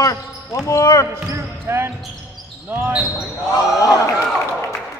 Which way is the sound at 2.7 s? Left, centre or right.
Right.